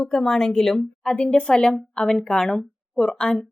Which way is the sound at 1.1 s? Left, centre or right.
Left.